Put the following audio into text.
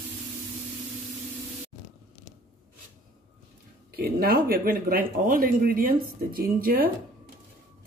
Okay, now we are going to grind all the ingredients, the ginger,